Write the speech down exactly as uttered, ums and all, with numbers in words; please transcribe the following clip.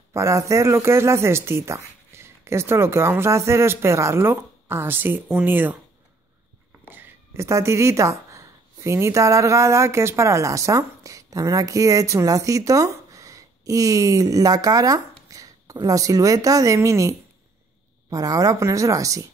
Para hacer lo que es la cestita. Que esto lo que vamos a hacer es pegarlo así, unido. Esta tirita finita alargada que es para el asa. También aquí he hecho un lacito y la cara con la silueta de Minnie. Para ahora ponérselo así.